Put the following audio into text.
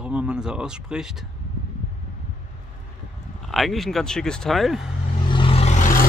Auch immer man so ausspricht. Eigentlich ein ganz schickes Teil.